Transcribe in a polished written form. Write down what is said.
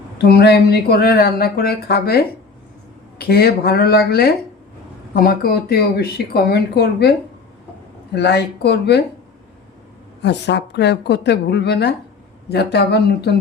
তোমরা এমনি করে রান্না করে খাবে, খেয়ে ভালো লাগলে আমাকে অতি অবশ্যই কমেন্ট করবে, লাইক করবে আর সাবস্ক্রাইব করতে ভুলবে না, যাতে আবার নতুন।